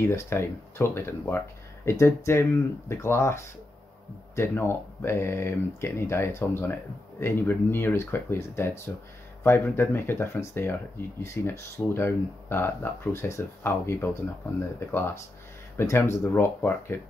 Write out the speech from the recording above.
This time totally didn't work. It did, the glass did not get any diatoms on it anywhere near as quickly as it did, so Vibrant did make a difference there. You've seen it slow down that process of algae building up on the glass. But in terms of the rock work, it